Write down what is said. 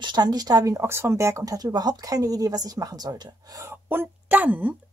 Stand ich da wie ein Ochs vom Berg und hatte überhaupt keine Idee, was ich machen sollte. Und dann